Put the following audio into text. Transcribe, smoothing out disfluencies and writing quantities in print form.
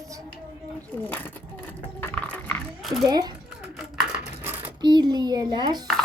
Bir de bilyeler.